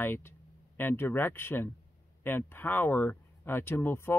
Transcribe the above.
And direction and power to move forward.